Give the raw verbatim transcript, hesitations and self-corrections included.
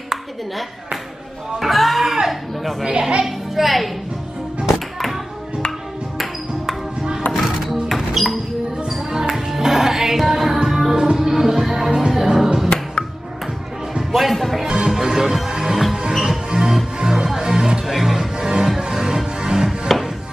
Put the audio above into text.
Hit the net. Ah! They're not very Your head straight. Where's the Well done.